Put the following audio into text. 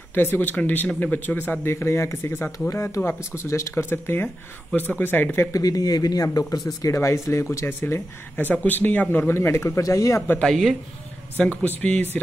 तो ऐसी कुछ कंडीशन अपने बच्चों के साथ देख रहे हैं या किसी के साथ हो रहा है तो आप इसको सजेस्ट कर सकते हैं। और इसका कोई साइड इफेक्ट भी नहीं है, ये भी नहीं आप डॉक्टर से इसकी एडवाइस लें, कुछ ऐसे लें, ऐसा कुछ नहीं है। आप नॉर्मली मेडिकल पर जाइए, आप बताइए शंखपुष्पी।